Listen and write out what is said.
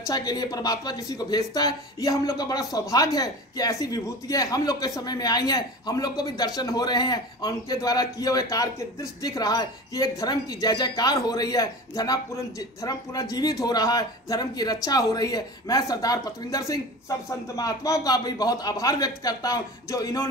रक्षा के लिए परमात्मा किसी को भेजता है। ये हम लोग का बड़ा सौभाग्य है कि ऐसी विभूतियां हम लोग के समय में आई हैं, हम लोग को भी दर्शन हो रहे हैं और उनके द्वारा किए हुए कार्य के दृश्य दिख रहा है कि एक धर्म की जय जयकार हो रही है, धर्म पुनर्जीवित हो रहा है, धर्म की रक्षा हो रही है। मैं सरदार पतविंदर सिंह सब संत महात्माओं का भी बहुत आभार व्यक्त करता हूं जो इन्होंने।